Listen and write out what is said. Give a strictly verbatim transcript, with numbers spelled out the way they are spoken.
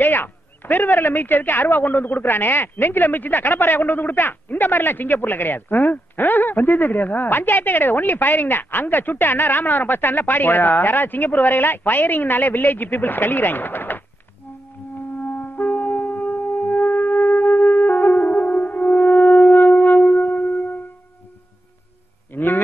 ஏயா, பெருவிரல மிச்சதுக்கு அருவா கொண்டு வந்து கொடுக்குறானே, நெஞ்சில மிச்சிருந்தா கடப்பாறையா கொண்டு வந்து கொடுப்பேன். இந்த மாதிரி எல்லாம் சிங்கப்பூர்ல கிடையாது. பஞ்சாயத்தே கிடையாதா? பஞ்சாயத்தே கிடையாது, ஒன்லி ஃபயரிங் தான். அங்க சுட்டான்னா ராமநாதபுரம் பஸ் ஸ்டாண்ட்ல பாடி கிடக்கும். யாராவது சிங்கப்பூர் வரையில ஃபயரிங்னாலே வில்லேஜ் பீப்புள்ஸ் கழிக்கிறாங்க. இனிமே.